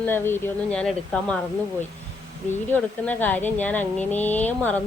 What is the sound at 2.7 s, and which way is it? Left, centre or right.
Speech, centre.